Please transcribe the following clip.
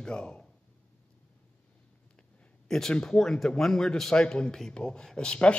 Go. It's important that when we're discipling people, especially